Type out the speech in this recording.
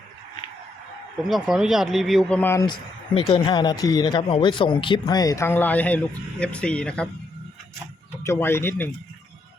ผมต้องขออนุญาตรีวิวประมาณไม่เกิน 5 นาทีนะครับ เอาไว้ส่งคลิปให้ทางไลน์ให้ลูก FC นะครับ ผมจะไวนิดหนึ่ง